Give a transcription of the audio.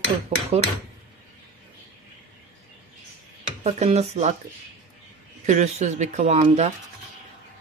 Fokur fokur. Bakın nasıl pürüzsüz bir kıvamda.